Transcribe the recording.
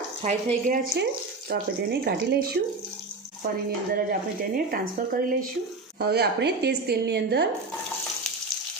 Fry થઈ ગયા છે, તો આપણે તેને કાઢી લઈશું. પનીરની અંદર જ આપણે તેને ટ્રાન્સફર કરી લઈશું. હવે આપણે તે જ તેલની અંદર.